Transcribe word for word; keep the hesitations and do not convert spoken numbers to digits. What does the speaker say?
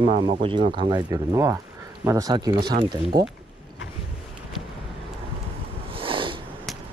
今、まこじが考えているのは、まださっきのさんてんご。